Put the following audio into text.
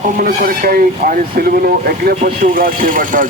పాపముల కొరకై ఆయన సిలువలో యజ్ఞ పశువుగా చేయబడ్డాడు.